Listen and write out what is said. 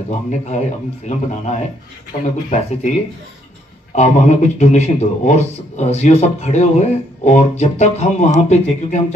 तो हमने कहा हम फिल्म बनाना है तो हमें कुछ पैसे चाहिए, आप हमें कुछ डोनेशन दो। और सीईओ साहब खड़े हुए और जब तक हम वहाँ पे थे, क्योंकि हम